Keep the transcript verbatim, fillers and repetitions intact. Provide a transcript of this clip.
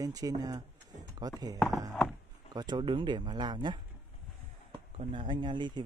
Lên trên có thể có chỗ đứng để mà làm nhé. Còn anh Ali thì.